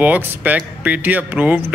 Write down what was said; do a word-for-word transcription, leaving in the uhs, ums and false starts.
Box pack P T A approved.